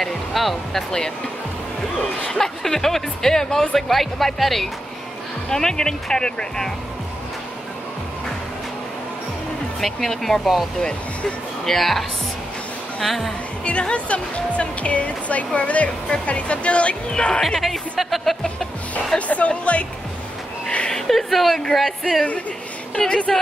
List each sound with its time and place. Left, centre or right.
0.0 s speech: centre
2.2 s speech: centre
9.8 s speech: centre
10.8 s speech: centre
13.7 s speech: left
17.6 s speech: centre
18.4 s music: centre
19.1 s speech: left
20.9 s a woman's voice: centre
22.9 s speech: centre